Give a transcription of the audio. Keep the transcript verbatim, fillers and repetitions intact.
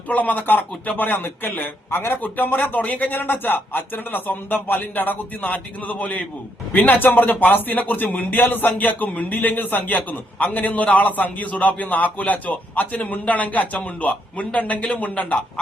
മറ്റുള്ള മതക്കാരെ കുറ്റം പറയാൻ നിക്കല്ലേ. അങ്ങനെ കുറ്റം പറയാൻ തുടങ്ങിക്കഴിഞ്ഞാലുണ്ട് അച്ഛാ, അച്ഛനുണ്ടല്ലോ സ്വന്തം പല്ലിന്റെ അടകുത്തി നാറ്റിക്കുന്നത് പോലെ പോകും. പിന്നെ അച്ഛൻ പറഞ്ഞു പലസ്തീനെ കുറിച്ച് മിണ്ടിയാലും സംഖ്യയാക്കും, മിണ്ടിയില്ലെങ്കിലും സംഖ്യയാക്കുന്നു. അങ്ങനെയൊന്നും ഒരാളെ സംഖ്യ സുഡാപ്പിയൊന്നും ആക്കൂല അച്ഛോ. അച്ഛന് മിണ്ടണമെങ്കിൽ അച്ഛൻ മിണ്ടുക, മിണ്ടണ്ടെങ്കിലും മിണ്ടണ്ട.